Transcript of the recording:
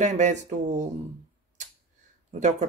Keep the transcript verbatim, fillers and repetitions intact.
Ao invés do, do Doctor.